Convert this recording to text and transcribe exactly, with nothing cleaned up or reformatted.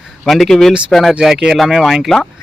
வண்டிக்கு wheel spanner, Jackie எல்லாமே வாங்கிக்கலாம்.